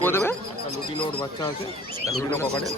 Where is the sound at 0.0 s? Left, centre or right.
Centre.